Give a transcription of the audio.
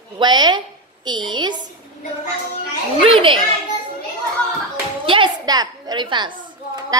Where is reading? Yes, that very fast.